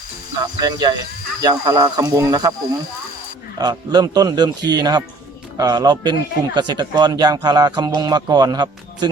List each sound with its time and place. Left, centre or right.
0.6 s speech: centre
3.6 s speech: centre